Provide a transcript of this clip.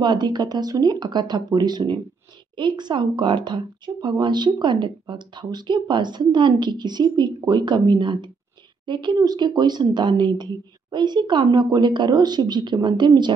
आधी कथा सुने, अकथा पूरी सुने। एक साहूकार था जो भगवान शिव का नित्य भक्त था। उसके पास धन की किसी भी कोई कमी ना थी, लेकिन उसके कोई संतान नहीं थी। वह इसी कामना को लेकर रोज शिव जी के मंदिर में।